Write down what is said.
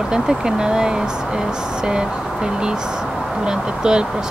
Importante que nada es ser feliz durante todo el proceso.